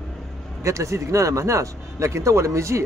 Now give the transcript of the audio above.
قالت له سيدي قنانه ما هناش، لكن تو لما يجي.